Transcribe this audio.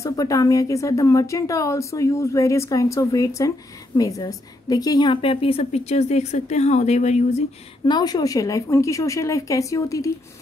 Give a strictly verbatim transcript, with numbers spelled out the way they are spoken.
Mesopotamia के साथ। The merchant are also use various kinds of weights and measures. देखिए यहाँ पे आप ये सब पिक्चर्स देख सकते हैं, how they were using. Now social life, उनकी सोशल लाइफ कैसी होती थी?